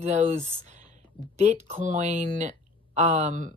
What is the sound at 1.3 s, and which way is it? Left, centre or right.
Speech, right.